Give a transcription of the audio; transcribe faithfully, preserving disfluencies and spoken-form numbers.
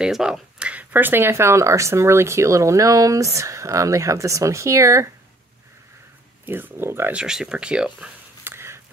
As well. First thing I found are some really cute little gnomes. Um, they have this one here. These little guys are super cute.